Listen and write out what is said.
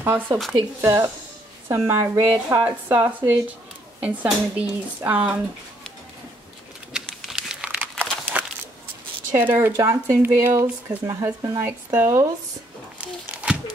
Also picked up some of my red hot sausage and some of these cheddar Johnsonvilles because my husband likes those.